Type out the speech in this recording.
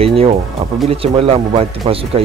Mourinho apabila cemerlang membantu pasukan.